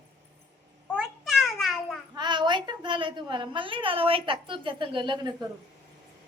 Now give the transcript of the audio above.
हा, वैताग झालाय तुम्हाला. मला नाही झाला वैताग तुमच्या संग लग्न करून.